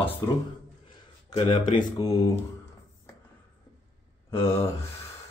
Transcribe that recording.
Albastru, că ne-a prins cu